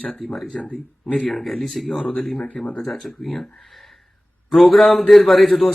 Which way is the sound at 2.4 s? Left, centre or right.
Left.